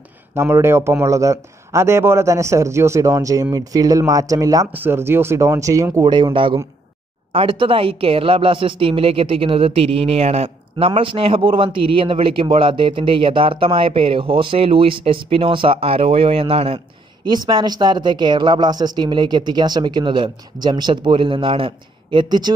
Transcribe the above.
നമ്മളുടെ ഒപ്പമുള്ളത്. അതേപോലെ തന്നെ സെർജിയോ സിഡോൺചയും മിഡ്ഫീൽഡിൽ മാറ്റമില്ല, സെർജിയോ സിഡോൺചയും കൂടെയുണ്ടാകും. അടുത്തതായി കേരള ബ്ലാസ്റ്റേഴ്സ് ടീമിലേക്ക് എത്തിക്കുന്നത് തിരീനെയാണ്. നമ്മൾ സ്നേഹപൂർവ്വം തിരി എന്ന് വിളിക്കുമ്പോൾ അദ്ദേഹത്തിന്റെ യഥാർത്ഥമായ പേര് ഹോസെ ലൂയിസ് എസ്പിനോസ അരോയോ എന്നാണ്. ഈ സ്പാനിഷ് താരത്തെ കേരള ബ്ലാസ്റ്റേഴ്സ് ടീമിലേക്ക് എത്തിക്കാൻ ശ്രമിക്കുന്നത് ജംഷഡ്പൂരിൽ നിന്നാണ്. എത്തിച്ചു.